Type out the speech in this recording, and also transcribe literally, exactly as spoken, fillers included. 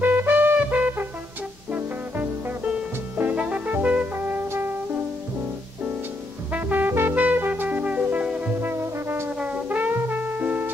(no speech)